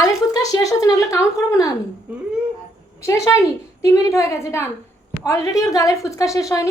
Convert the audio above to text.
গালের ফুচকা শেষ হচ্ছে না, ওগুলো কাউন্ট করবো না আমি। শেষ হয়নি, 3 মিনিট হয়ে গেছে, ডান। অলরেডি ওর গালের ফুচকা শেষ হয়নি।